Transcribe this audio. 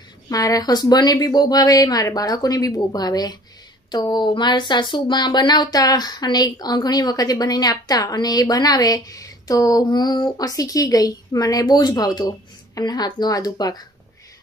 મારા હસબન્ડને બી બહુ ભાવે, મારા બાળકોને બી બહુ ભાવે. તો મારા સાસુમાં બનાવતા અને ઘણી વખતે બનાવીને આપતા અને એ બનાવે તો હું શીખી ગઈ. મને બહુ જ ભાવતો એમના હાથનો આદુ પાક.